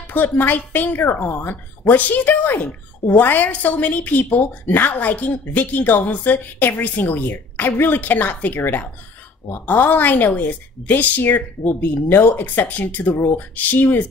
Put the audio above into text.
Put my finger on what she's doing. Why are so many people not liking Viking Goldenson every single year? I really cannot figure it out. Well, all I know is this year will be no exception to the rule. She was